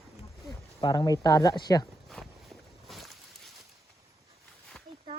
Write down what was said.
Parang may tada siya.